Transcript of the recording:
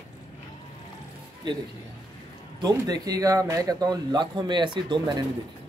ये देखिए दुम देखिएगा, मैं कहता हूँ लाखों में ऐसी दुम मैंने नहीं देखी।